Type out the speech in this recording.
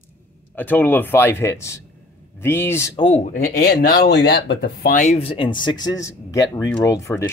A total of 5 hits. These, oh, and not only that, but the 5s and 6s get re-rolled for additional.